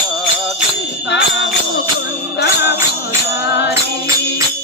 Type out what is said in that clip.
Krishna Mukunda Murari.